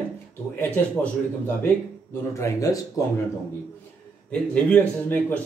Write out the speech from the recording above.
तो HS postulate के मुताबिक दोनों ट्राइंगल्स कॉन्ग्रुएंट होंगी। फिर रिव्यू एक्सरसाइज में क्वेश्चन।